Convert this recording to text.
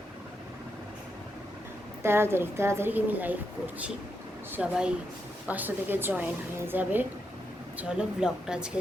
13 তারিখ, 13 তারিখ আমি লাইভ করছি। সবাই 5টা থেকে জয়েন হয়ে যাবে। চলো, ব্লগটা আজকে।